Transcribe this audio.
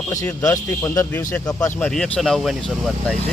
પછી 10થી 15 દિવસે કપાસમાં રિએક્શન આવવાની શરૂઆત થાય છે.